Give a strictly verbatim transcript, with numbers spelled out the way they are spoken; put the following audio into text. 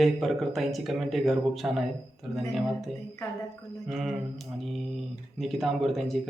परकर ताईंची कमेंट आहे, घर खूप छान आहे, तर धन्यवाद ताई. ताई, काल दाखवलं. हम्म, आणि निकिता आंबोर त्यांची.